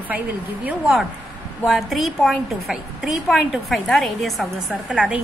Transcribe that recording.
Will give you what? 3.25. 3.25 தான் radius of the circle. அதை.